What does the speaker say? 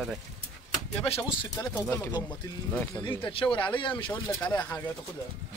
يا باشا بص الثلاثة قدامك الله يكرمك. هم اللي انت تشاور عليها مش هقول لك عليها حاجة هتاخدها.